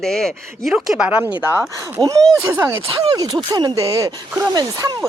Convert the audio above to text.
이렇게 말합니다. 어머 세상에, 창흑이 좋다는데 그러면.